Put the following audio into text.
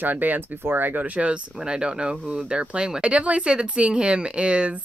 On bands before I go to shows when I don't know who they're playing with. I definitely say that seeing him is